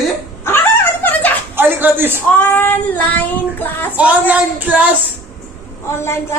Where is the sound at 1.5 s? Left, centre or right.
Right.